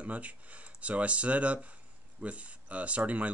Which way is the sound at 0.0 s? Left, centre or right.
Right.